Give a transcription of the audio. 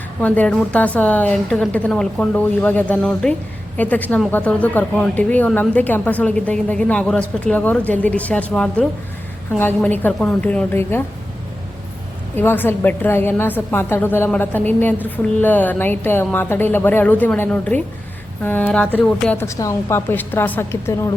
ಒಂದು 2-3 ತಾಸು 8 ಗಂಟೆ ತನಕ ಮಲ್ಕೊಂಡು ಇವಾಗ ಎದ್ದ ನೋಡ್ರಿ. ಎದ್ದ ತಕ್ಷಣ ಮುಖ ತೊಳೆದು ಕರ್ಕೊಂಡು ಹೊಂಟಿವಿ. ಅವ್ರು ನಮ್ಮದೇ ಕ್ಯಾಂಪಸ್ ಒಳಗೆ ಇದ್ದಾಗಿಂದಾಗಿ ನಾಗೂರ್ ಹಾಸ್ಪಿಟ್ಲ್ ಅವರು ಜಲ್ದಿ ಡಿಸ್ಚಾರ್ಜ್ ಮಾಡಿದ್ರು. ಹಾಗಾಗಿ ಮನೆಗೆ ಕರ್ಕೊಂಡು ಹೊಂಟಿವಿ ನೋಡ್ರಿ ಈಗ. ಇವಾಗ ಸ್ವಲ್ಪ ಬೆಟ್ರ್ ಆಗ್ಯಾನ, ಸ್ವಲ್ಪ ಮಾತಾಡೋದೆಲ್ಲ ಮಾಡತ್ತ. ನಿನ್ನೆ ಅಂತೂ ಫುಲ್ ನೈಟ್ ಮಾತಾಡಿಲ್ಲ, ಬರೀ ಅಳುದೇ ಮಾಡ್ಯಾನ ನೋಡ್ರಿ. ರಾತ್ರಿ OT ಆದ ತಕ್ಷಣ ಅವ್ನ ಪಾಪ ಎಷ್ಟು ತ್ರಾಸ ಆಕಿತ್ತು ನೋಡಿ.